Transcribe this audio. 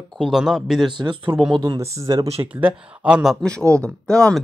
Kullanabilirsiniz. Turbo modunu da sizlere bu şekilde anlatmış oldum. Devam edelim.